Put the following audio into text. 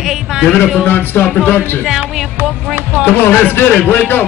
Give it up for Nonstop Production. Down, we in Fort Greene Park. Come on, let's get it. Wake up.